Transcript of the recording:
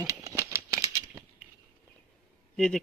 ये।